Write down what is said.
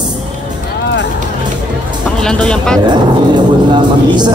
Pangilan daw yan, Pat? Ayan, hindi na po na mabilisan.